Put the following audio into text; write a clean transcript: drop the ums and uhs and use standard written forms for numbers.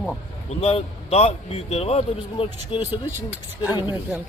Bunlar daha büyükleri var da biz bunlar küçükleri istediği için küçükleri getiriyoruz. Anladım.